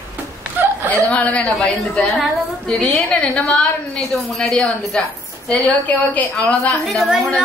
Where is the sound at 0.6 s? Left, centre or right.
Right.